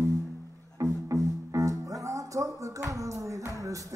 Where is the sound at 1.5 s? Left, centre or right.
Right.